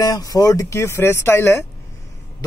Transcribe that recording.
Ford की fresh style है।